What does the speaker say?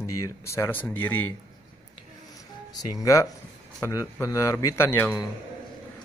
sendiri. Sehingga penerbitan yang